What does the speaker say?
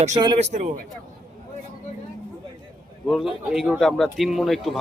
100 হলে বেচতে পারবো ভাই। এই গরুটা আমরা 3 মনে একটু।